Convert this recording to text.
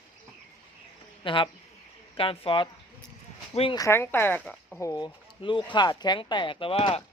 นะครับ การฟอส วิ่งแข้งแตกอะโอ้โห ลูกขาดแข้งแตกแต่ว่า